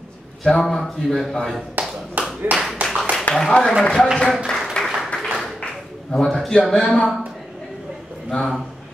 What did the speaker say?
Chama kiwe hai. Kwa haya machache, nawatakia mema na.